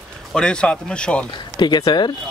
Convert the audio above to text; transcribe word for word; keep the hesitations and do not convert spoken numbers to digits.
और ये साथ में शॉल। ठीक है सर।